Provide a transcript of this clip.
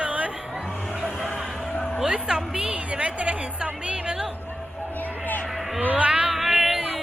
โอ้ยซอมบี้ใช่ไหมจะได้เห็นซอมบี้ไหมลูก ว้าว